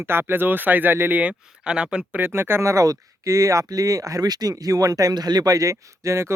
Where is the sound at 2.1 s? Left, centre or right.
Right.